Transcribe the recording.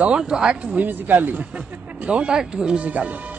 Don't act whimsically. Don't act whimsically.